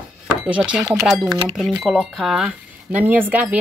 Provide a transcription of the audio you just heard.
Eu já tinha comprado uma pra mim colocar nas minhas gavetas.